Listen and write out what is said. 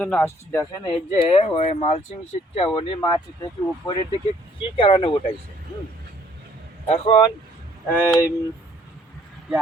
জন্য আসছি। দেখেন এই যে ওই মালচিং শিটটা উনি মাটি থেকে উপরের দিকে কি কারণে উঠাইছে। এখন এই।